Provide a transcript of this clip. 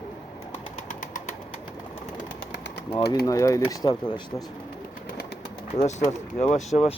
Mavinin ayağı iyileşti arkadaşlar. Arkadaşlar yavaş yavaş.